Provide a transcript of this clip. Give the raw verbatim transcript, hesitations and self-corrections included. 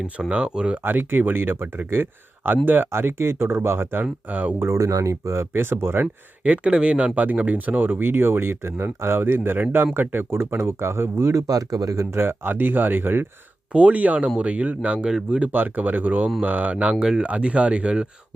சொன்னால் ஒரு அறிக்கை வெளியிடப்பட்டிருக்கு. அந்த அறிக்கை தொடர்பாகத்தான் உங்களோடு நான் இப்போ பேச போகிறேன். ஏற்கனவே நான் பார்த்தீங்க அப்படின்னு சொன்னால் ஒரு வீடியோ வெளியிட்டிருந்தேன். அதாவது இந்த ரெண்டாம் கட்ட கொடுப்பனவுக்காக வீடு பார்க்க வருகின்ற அதிகாரிகள் போலியான முறையில் நாங்கள் வீடு பார்க்க வருகிறோம், நாங்கள் அதிகாரிகள்,